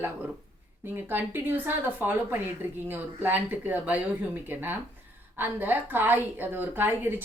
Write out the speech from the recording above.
வரும். நீங்கள் கண்டினியூஸாக அதை ஃபாலோ பண்ணிகிட்டு இருக்கீங்க ஒரு பிளான்ட்டுக்கு பயோஹியூமிக்னா, அந்த காய், அது ஒரு காய்கறி.